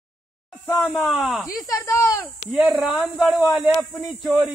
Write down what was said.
सामा। जी सरदार। ये रामगढ़ वाले अपनी चोरी।